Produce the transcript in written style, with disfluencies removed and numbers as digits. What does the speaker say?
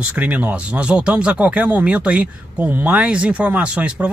Os criminosos. Nós voltamos a qualquer momento aí com mais informações para